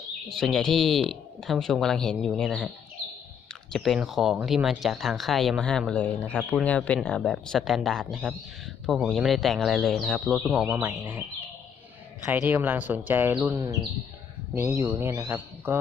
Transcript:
ส่วนใหญ่ที่ท่านผู้ชมกำลังเห็นอยู่เนี่ยนะฮะ จะเป็นของที่มาจากทางค่ายยามาฮ่ามาเลยนะครับ พูดง่ายๆเป็นแบบ standard นะครับเพราะผมยังไม่ได้แต่งอะไรเลยนะครับ รถเพิ่งออกมาใหม่นะฮะ ใครที่กำลังสนใจรุ่น นี้อยู่เนี่ยนะครับ ก็